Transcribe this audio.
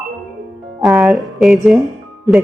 আর এই যে।